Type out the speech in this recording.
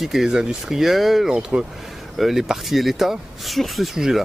Et les industriels, entre les partis et l'État, sur ces sujets-là.